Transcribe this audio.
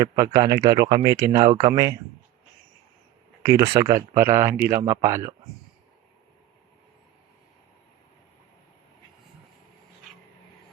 Pagka naglaro kami, tinawag kami, kilos agad para hindi lang mapalo.